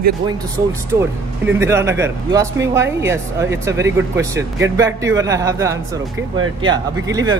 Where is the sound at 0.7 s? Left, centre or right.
Centre.